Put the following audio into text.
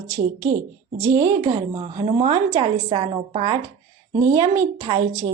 છે કે જે ઘરમાં હનુમાન ચાલીસાનો પાઠ નિયમિત થાય છે.